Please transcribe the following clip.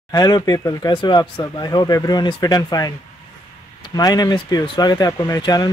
Hello people, कैसे हो आप सब? I hope everyone is fit and fine. My name is Piyush, स्वागत है आपको मेरे चैनल।